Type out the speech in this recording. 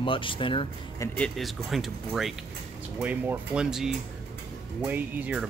Much thinner, and it is going to break. It's way more flimsy, way easier to